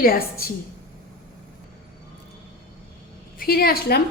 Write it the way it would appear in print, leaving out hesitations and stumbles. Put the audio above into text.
ফিরে আসছি। ফিরে আসলাম।